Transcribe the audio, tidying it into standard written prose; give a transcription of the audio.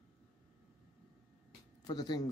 For the things.